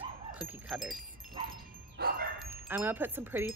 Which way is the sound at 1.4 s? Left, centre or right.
Centre.